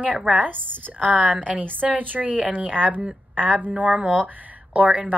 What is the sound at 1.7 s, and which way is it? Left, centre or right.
A woman's voice, right.